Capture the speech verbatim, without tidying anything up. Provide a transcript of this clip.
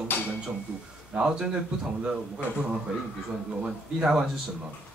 度跟重度。然后针对不同的，我们会有不同的回应。比如说，你如果问利他环是什么？